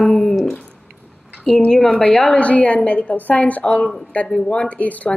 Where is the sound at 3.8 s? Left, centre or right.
Centre.